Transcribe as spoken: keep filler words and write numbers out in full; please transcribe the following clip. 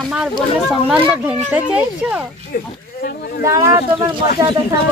আমার বোনের সম্বন্ধ ভেঙতে চাইছো? দাঁড়াও, তোমার মজা দেখাবো।